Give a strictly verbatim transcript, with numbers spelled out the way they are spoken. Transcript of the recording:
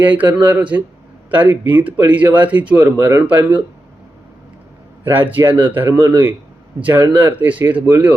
ન્યાય કરનારો છે? તારી ભીંત પડી જવાથી ચોર મરણ પામ્યો. રાજ્યના ધર્મને જાણનાર તે શેઠ બોલ્યો.